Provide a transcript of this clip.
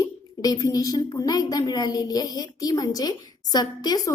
Definition पुन्हा एकदा मिळालेली आहे, ती म्हणजे सत्य.